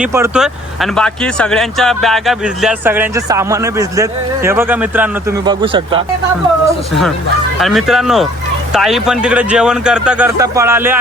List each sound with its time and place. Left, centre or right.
0.0 s speech: centre
5.5 s speech: right
7.6 s speech: centre